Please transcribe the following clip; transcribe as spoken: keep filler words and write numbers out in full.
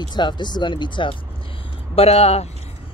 Tough. This is gonna be tough. But uh.